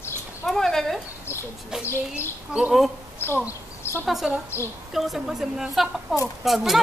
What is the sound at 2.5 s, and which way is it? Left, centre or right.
Speech, centre.